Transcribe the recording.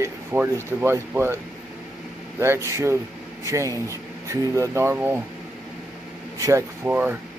For this device, but that should change to the normal check for